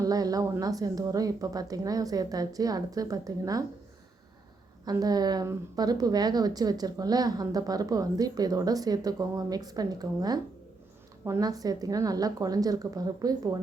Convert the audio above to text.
நல்லா எல்லாம் ஒன்றா சேர்ந்து வரும். இப்போ பார்த்திங்கன்னா சேர்த்தாச்சு. அடுத்து பார்த்திங்கன்னா அந்த பருப்பு வேக வச்சு வச்சுருக்கோம்ல, அந்த பருப்பை வந்து இப்போ இதோட சேர்த்துக்கோங்க. மிக்ஸ் பண்ணிக்கோங்க. ஒன்றா சேர்த்திங்கன்னா நல்லா குழஞ்சிருக்கு பருப்பு. இப்போ.